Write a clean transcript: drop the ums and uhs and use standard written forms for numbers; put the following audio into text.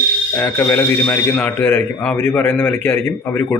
ഒക്കെ വില തീരുമാനിക്കുന്ന നാട്ടുകാരായിരിക്കും. അവർ പറയുന്ന വിലയ്ക്കായിരിക്കും അവർ.